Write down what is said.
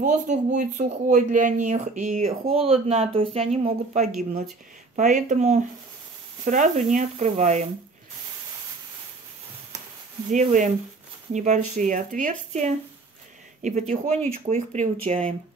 Воздух будет сухой для них и холодно, то есть они могут погибнуть. Поэтому сразу не открываем. Делаем небольшие отверстия и потихонечку их приучаем.